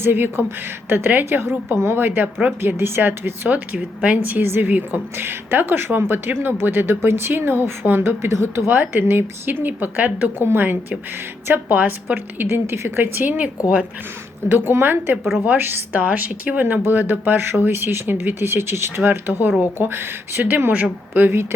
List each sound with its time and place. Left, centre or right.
0.0 s a woman's voice: right
8.7 s a woman's voice: right
14.5 s a woman's voice: right
15.9 s a woman's voice: right